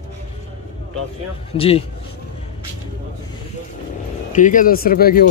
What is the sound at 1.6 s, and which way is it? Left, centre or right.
Speech, centre.